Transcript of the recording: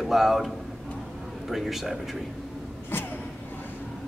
Loud. Bring your savagery.